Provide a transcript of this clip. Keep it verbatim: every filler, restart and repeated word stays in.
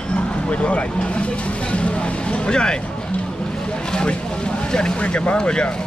袂多来，我这，这日本的咸肉我这。